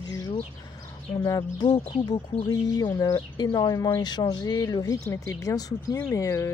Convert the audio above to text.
Du jour. On a beaucoup, beaucoup ri, on a énormément échangé, le rythme était bien soutenu, mais